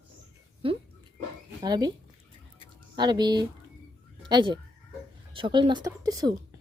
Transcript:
হুম, আরবি আরবি, এই যে সকালে নাস্তা করতেছো?